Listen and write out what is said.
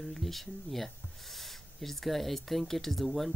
Relation, yeah, it's guy, I think it is the one.